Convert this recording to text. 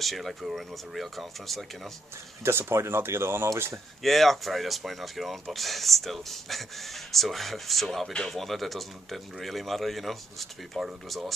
This year, like, we were in with a real confidence, like, you know. Disappointed not to get on, obviously. Yeah, very disappointed not to get on, but still so happy to have won it. It didn't really matter, you know. Just to be part of it was awesome.